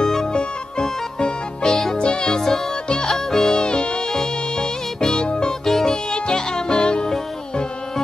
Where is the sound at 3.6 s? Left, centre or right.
Left.